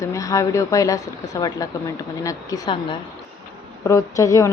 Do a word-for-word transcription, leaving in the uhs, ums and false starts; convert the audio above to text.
तुम्ही हा व्हिडिओ पाहिला असेल, कसा वाटला कमेंटमध्ये नक्की सांगा. रोजच्या जेवणा.